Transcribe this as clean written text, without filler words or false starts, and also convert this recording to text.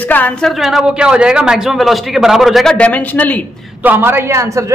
इसका आंसर जो है ना वो क्या हो जाएगा, मैक्सिमम वेलोसिटी के बराबर हो जाएगा डायमेंशनली। तो हमारा ये आंसर जो